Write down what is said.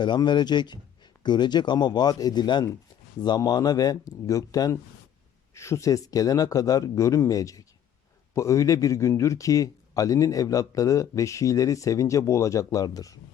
Selam verecek, görecek ama vaat edilen zamana ve gökten şu ses gelene kadar görünmeyecek. Bu öyle bir gündür ki Ali'nin evlatları ve Şiileri sevince boğulacaklardır.